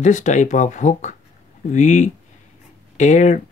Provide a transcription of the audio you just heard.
This type of hook we add.